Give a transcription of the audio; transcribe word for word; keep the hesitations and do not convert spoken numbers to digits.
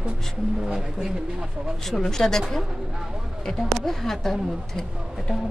খুব সুন্দর করে ষোলোটা দেখেন, এটা হবে হাতার মধ্যে, এটা হবে।